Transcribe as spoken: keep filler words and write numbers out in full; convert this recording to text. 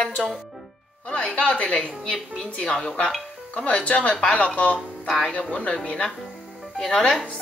分鐘。好啦，而家我哋嚟醃免治牛肉啦。咁我哋將佢擺落個大嘅碗裏面啦，然後呢。